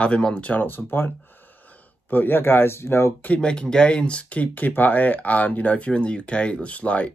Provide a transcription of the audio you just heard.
Have him on the channel at some point. But yeah, guys, you know, keep making gains, keep at it. And, you know, if you're in the UK, just like